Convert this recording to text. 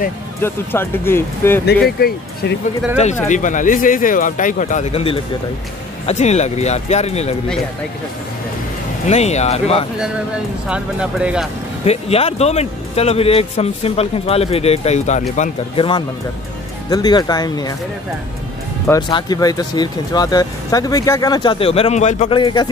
जो तू छट गई फिर नहीं कोई शरीफों की तरह। चल शरीफ बना ले इसे, अब टाई को हटा दे, गंदी लगती है टाई, अच्छी नहीं लग रही यार, प्यारी नहीं लग रही। नहीं यार, टाई कैसे अच्छा लगता है? नहीं यार, इंसान बनना पड़ेगा फिर यार। 2 मिनट चलो, फिर एक सिंपल खिंचवा ले, फिर एक टाई उतार ले। बंद कर, गिरवान बंद कर, जल्दी कर, टाइम नहीं है। और साकिब भाई तस्वीर खिंचवाते हैं। साकिब भाई क्या कहना चाहते हो? मेरा मोबाइल पकड़ के कैसी।